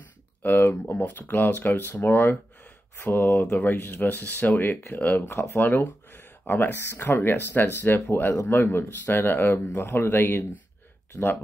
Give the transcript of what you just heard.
I'm off to Glasgow tomorrow for the Rangers versus Celtic Cup final. I'm currently at Stansted Airport at the moment, staying at the Holiday Inn the night.